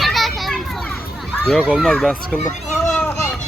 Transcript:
Yok olmaz, ben sıkıldım.